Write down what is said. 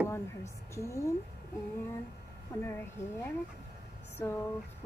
On her skin and on her hair. So.